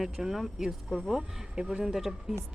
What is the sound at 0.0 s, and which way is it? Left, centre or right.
Speech, centre.